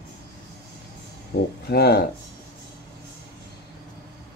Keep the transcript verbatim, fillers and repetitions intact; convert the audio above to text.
หกห้า